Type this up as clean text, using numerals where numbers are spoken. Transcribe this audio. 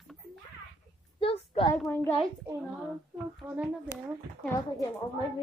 Subscribe, my guys, and also turn on the bell. And also get all my.